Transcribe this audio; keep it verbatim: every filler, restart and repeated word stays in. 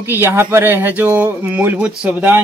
कि यहाँ पर है जो मूलभूत सुविधाएं।